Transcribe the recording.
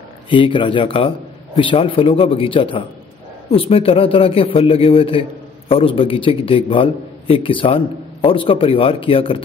एक राजा का विशाल फलों का बगीचा था। उसमें तरह तरह के फल लगे हुए थे और उस बगीचे की देखभाल एक किसान और उसका परिवार किया करता।